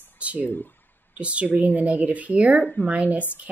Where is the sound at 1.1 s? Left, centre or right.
Right.